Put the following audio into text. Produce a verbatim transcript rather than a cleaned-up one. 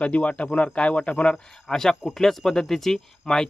कधी वाटप होणार, काय वाटप होणार, अशा कुठल्याच पद्धतीची माहिती.